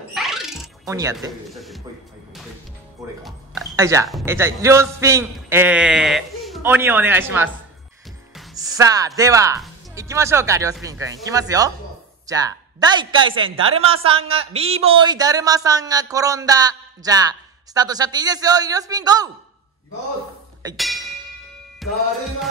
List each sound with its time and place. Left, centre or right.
0.1 s music: centre
3.2 s a man's voice: centre
20.7 s speech: centre
21.8 s music: centre